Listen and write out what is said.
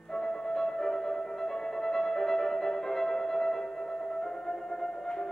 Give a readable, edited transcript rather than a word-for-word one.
(no speech)